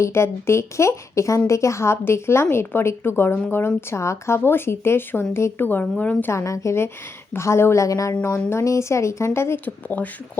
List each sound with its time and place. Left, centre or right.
0.0 s a woman's voice: left
6.3 s speech: left
9.6 s speech: left